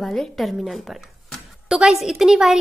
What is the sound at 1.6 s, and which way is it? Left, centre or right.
Speech, centre.